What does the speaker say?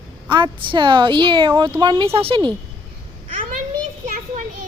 আচ্ছা, ইয়ে, ও তোমার মিস আসেনি? আমার miss class 1।